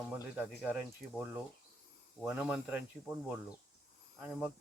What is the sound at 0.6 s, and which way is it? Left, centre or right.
Speech, centre.